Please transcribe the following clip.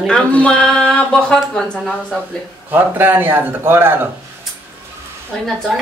आम्मा बखत भन्छन् अब सबले। खतरा नि आज त कडा ल। होइन।